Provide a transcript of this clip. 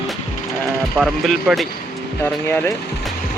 പറമ്പിൽപ്പടി ഇറങ്ങിയാൽ.